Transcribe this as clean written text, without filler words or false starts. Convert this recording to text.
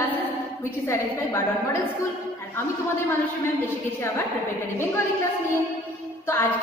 Classes which is arranged by Burdwan Model School. আর আমি তোমাদের মানসী ma'am এসে গেছি আবার preparatory Bengali class নিয়ে। তো আজকে